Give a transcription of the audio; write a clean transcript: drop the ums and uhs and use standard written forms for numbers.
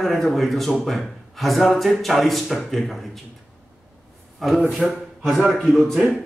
करायचं बघायचं, सोपं आहे. 1000चे 40% काढायचे. आलं लक्षात? 1000 किलोचे.